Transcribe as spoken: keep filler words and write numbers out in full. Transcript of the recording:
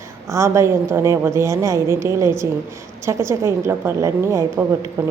ఆ భయంతోనే ఉదయాన్నే ఐదింటికి లేచి చకచక ఇంట్లో పనులన్నీ అయిపోగొట్టుకుని.